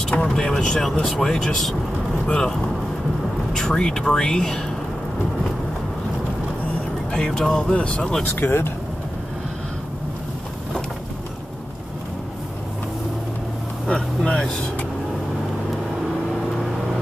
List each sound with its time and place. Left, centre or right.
0.2 s speech: centre
2.2 s speech: left
3.5 s speech: centre
7.1 s speech: centre
8.2 s speech: left
13.8 s vehicle: centre